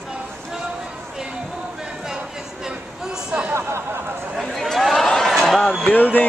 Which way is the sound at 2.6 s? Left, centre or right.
Centre.